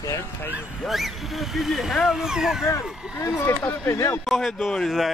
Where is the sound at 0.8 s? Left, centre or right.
Centre.